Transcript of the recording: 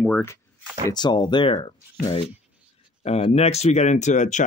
It's all there, right? Next, we got into